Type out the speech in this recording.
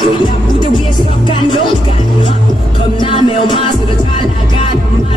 나 무대 위에서 깐동간 겁나 매운맛으로 잘 나가는.